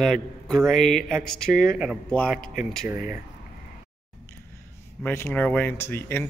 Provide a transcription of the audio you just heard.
A gray exterior and a black interior. Making our way into the